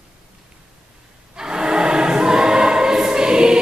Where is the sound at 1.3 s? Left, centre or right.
Centre.